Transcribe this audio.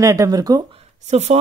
ஆட்டம் இருக்கும். ஸோ.